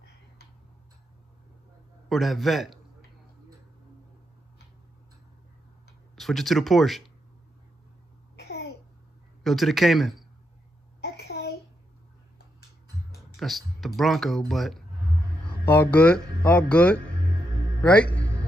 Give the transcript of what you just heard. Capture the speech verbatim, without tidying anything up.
Or that Vette. Switch it to the Porsche. Okay. Go to the Cayman. Okay. That's the Bronco, but all good, all good, right?